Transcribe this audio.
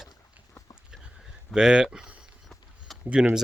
Ve günümüze.